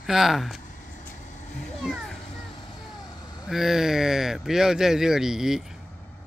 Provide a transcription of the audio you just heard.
啊！哎，不要在这里。